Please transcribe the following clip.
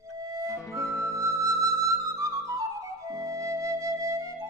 (no speech)